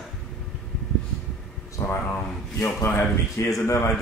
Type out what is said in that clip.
So like, you don't plan on having any kids or nothing like